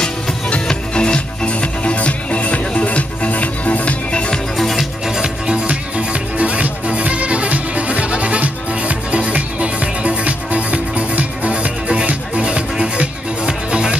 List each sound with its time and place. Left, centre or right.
0.0 s music: centre
4.6 s music: centre
5.0 s music: centre
5.5 s music: right